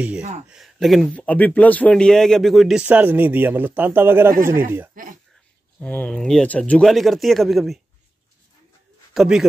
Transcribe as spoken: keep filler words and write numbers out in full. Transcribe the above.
है। हाँ। लेकिन अभी प्लस पॉइंट ये है कि अभी कोई डिस्चार्ज नहीं दिया, मतलब तांता वगैरह कुछ नहीं दिया। हम्म, ये अच्छा। जुगाली करती है कभी कभी? कभी कभी।